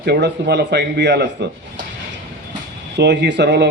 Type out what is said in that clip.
तेवढंच तुम्हाला फाईन बी आलं असतं. सो ही सर्व.